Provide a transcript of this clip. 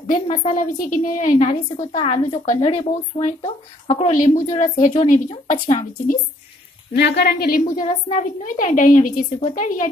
Then मसाला विझी गिने ऐं नारी सघो था आलू जो कलर बहू सुहाए थो। हिकिड़ो लींबू जो रस हेजो ने विझो, पछी आ विझंदीसि। ने अगरि आंखे लींबू जो रस ना विझणो हुजे त दही विझी सघो था या।